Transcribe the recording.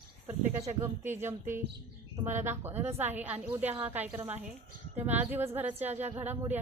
प्रत्येकाच्या गमती जमती तुम्हाला दाखवणारच आहे. आणि उद्या हा कार्यक्रम आहे, त्यामुळे आज दिवसभराच्या ज्या घडामोडी.